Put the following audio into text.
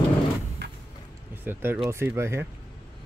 It's the third row seat right here.